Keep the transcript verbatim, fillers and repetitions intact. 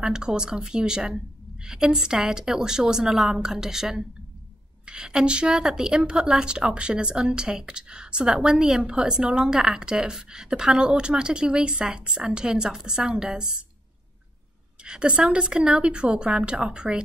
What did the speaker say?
And cause confusion. Instead, it will show as an alarm condition. Ensure that the input latched option is unticked so that when the input is no longer active, the panel automatically resets and turns off the sounders. The sounders can now be programmed to operate.